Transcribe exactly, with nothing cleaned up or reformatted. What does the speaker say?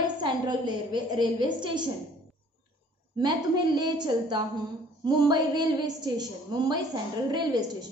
Central railway railway station. मैं तुम्हें ले चलता हूँ Mumbai railway station, Mumbai Central railway station.